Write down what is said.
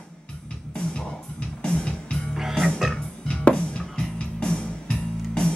(no speech)